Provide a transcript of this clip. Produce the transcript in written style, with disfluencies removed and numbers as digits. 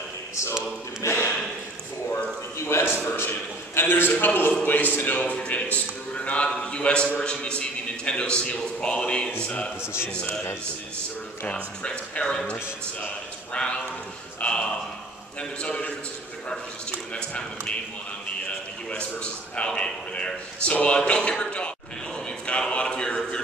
So demand for the US version, and there's a couple of ways to know if you're getting screwed or not. In the US version, you see the Nintendo seal of quality is sort of transparent, and it's round. And there's other differences with the cartridges too, and that's kind of the main one on the US versus the PAL game over there. So don't get ripped off. Panel. We've got a lot of your